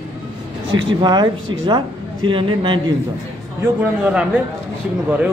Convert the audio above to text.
65 6 जा 390 हुन्छ। यो गुणन गरेर हामीले सिक्नु पर्यो।